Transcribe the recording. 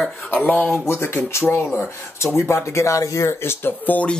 Along with the controller. So we about to get out of here. It's the 40.